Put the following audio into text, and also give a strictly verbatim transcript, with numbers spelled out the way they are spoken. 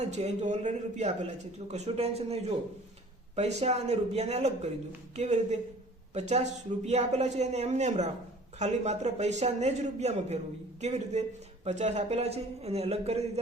છે. અહીં તો ઓલરેડી રૂપિયા આપેલા છે, તો કશું ટેન્શન નહીં. જો પૈસા અને રૂપિયાને અલગ કરી દો. કેવી રીતે? પચાસ રૂપિયા આપેલા છે એને એમને એમ રાખો, ખાલી માત્ર પૈસાને જ રૂપિયામાં ફેરવવી. કેવી રીતે? પચાસ આપેલા છે એને અલગ કરી દીધા.